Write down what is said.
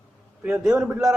ప్రియ దేవుని బిడ్డలారా.